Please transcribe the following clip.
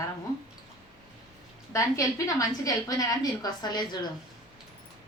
దానికి వెళ్ళిపోయినా మంచిగా వెళ్ళిపోయినా కానీ దీనికి వస్తలేదు చూడు.